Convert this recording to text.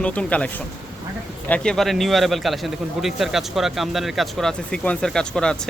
নতুন কালেকশন, একেবারে new arrival collection. দেখুন বুটিক্সের কাজ করা, কামদানের কাজ করা আছে, সিকোয়েন্সের কাজ করা আছে।